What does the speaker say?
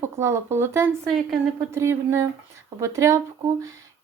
Поклала полотенце, яке не потрібне, або тряпку.